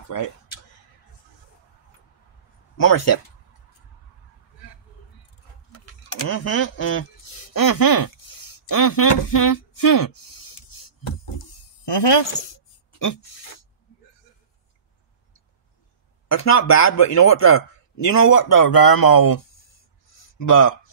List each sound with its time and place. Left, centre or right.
2.8 s a man's voice: left
6.0 s speech: left
7.5 s speech: left
11.8 s speech: left
16.3 s a man's voice: left
20.2 s a sound: left